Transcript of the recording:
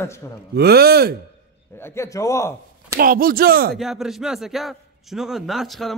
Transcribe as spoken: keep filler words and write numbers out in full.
Chiqaraman. Ey! Aka, javob. Qobiljon! Gapirishmas aka. Shunaqa narx chiqaraman.